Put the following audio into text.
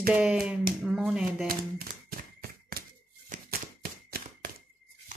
De monede.